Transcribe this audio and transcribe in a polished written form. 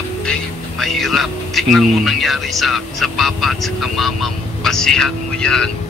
Dave, mahirap. Tingnan mo nangyari sa papa at sa mama mo. Basihan mo yan.